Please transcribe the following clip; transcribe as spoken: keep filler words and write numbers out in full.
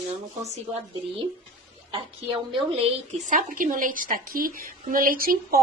Eu não consigo abrir. Aqui é o meu leite. Sabe por que meu leite tá aqui? O meu leite em pó.